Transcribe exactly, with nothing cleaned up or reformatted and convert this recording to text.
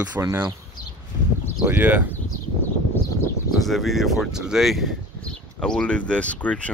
For now. But yeah, that's the video for today. I will leave the description.